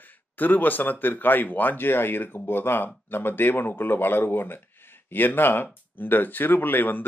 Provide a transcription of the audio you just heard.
திருவசனத்திற்காய் வாஞ்சையாய் இருக்கும்போதுதான் நம்ம தேவனுக்குள்ள வளருவோன்னு. ஏன்னா இந்த சிறு பிள்ளை வந்து.